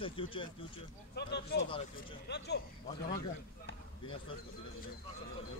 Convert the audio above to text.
Тилче, Тилче. Тилче. Ванга, Ванга. Bine, Stoichka, bine, bine, bine.